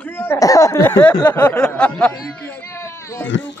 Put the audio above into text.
अरे।